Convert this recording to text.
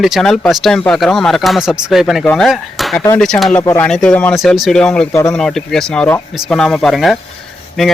Channel first time பார்க்குறவங்க மறக்காமல் subscribe பண்ணிக்கோங்க. கட்டவண்டி சேனலில் போகிற அனைத்து விதமான சேல்ஸ் வீடியோ உங்களுக்கு தொடர்ந்து நோட்டிஃபிகேஷன் வரும், மிஸ் பண்ணாமல் பாருங்கள். நீங்கள்.